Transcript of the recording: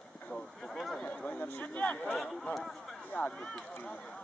To Brojner się nie Jak wypuścili?